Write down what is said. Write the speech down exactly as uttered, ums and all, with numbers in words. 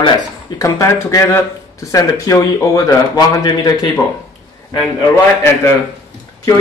L S. It combined together to send the P O E over the one hundred meter cable and arrive at the P O E.